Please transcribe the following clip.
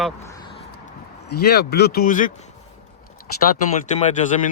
Є блютузик, штатна мультимедіа замінена.